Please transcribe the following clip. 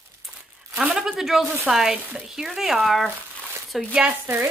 I'm gonna put the drills aside, but here they are. So yes, there